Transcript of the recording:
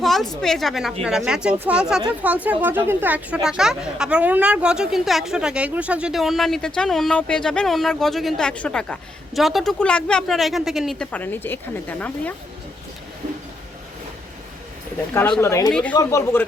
False পেয়ে যাবেন আপনারা, ম্যাচিং ফলস আছে। ফলসের গজও কিন্তু 100 টাকা, আবার ওড়নার গজও কিন্তু 100 টাকা। এগুলোর সাথে যদি ওড়না নিতে চান ওড়নাও পেয়ে যাবেন, ওড়নার গজও কিন্তু 100 টাকা। যতটুকু লাগবে আপনারা এখান থেকে নিতে পারেন। এই যে এখানে দেন না ভাইয়া, কালারগুলো দেখেন, এগুলো কিন্তু অল্প অল্প করে।